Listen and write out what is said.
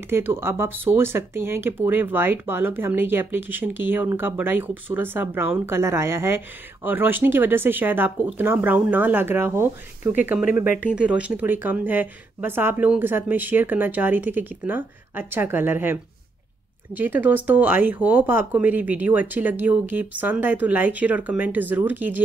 थे। तो अब आप सोच सकती हैं कि पूरे वाइट बालों पे हमने ये एप्लीकेशन की है और उनका बड़ा ही खूबसूरत सा ब्राउन कलर आया है। और रोशनी की वजह से शायद आपको उतना ब्राउन ना लग रहा हो क्योंकि कमरे में बैठी थी, रोशनी थोड़ी कम है। बस आप लोगों के साथ मैं शेयर करना चाह रही थी कि कितना अच्छा कलर है। जी तो दोस्तों, I hope आपको मेरी वीडियो अच्छी लगी होगी। पसंद आए तो लाइक, शेयर और कमेंट ज़रूर कीजिए।